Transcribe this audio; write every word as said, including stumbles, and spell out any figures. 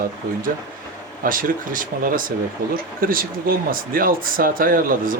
Boyunca aşırı kırışmalara sebep olur. Kırışıklık olmasın diye altı saat ayarladığınız.